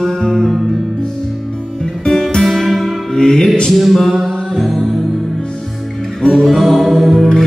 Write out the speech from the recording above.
Arms, into my arms, oh Lord.